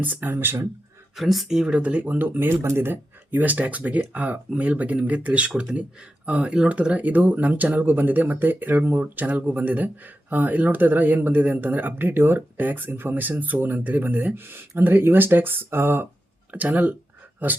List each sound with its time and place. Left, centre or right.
0.0 s speech: right
1.1 s speech: centre; by 2.1 s right
2.1 s speech: right
2.6 s speech: right
16.5 s speech: right